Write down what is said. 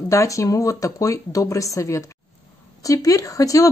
Дать ему вот такой добрый совет. Теперь хотела